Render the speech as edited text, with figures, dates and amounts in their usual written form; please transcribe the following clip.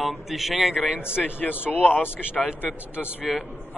Und die Schengen-Grenze hier so ausgestaltet, dass wir